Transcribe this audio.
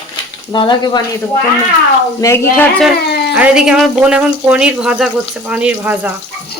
দাদাকে বানিয়ে দেবো। ম্যাগি খাচ্ছে। আর এদিকে আমার বোন এখন পনির ভাজা করছে, পনির ভাজা।